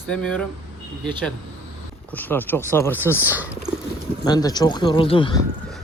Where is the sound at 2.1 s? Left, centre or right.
Centre.